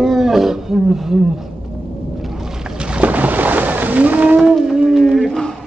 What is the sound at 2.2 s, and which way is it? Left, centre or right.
Boat, centre.